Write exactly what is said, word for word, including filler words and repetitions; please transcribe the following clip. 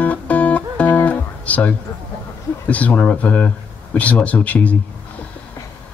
So, this is one I wrote for her, which is why it's all cheesy.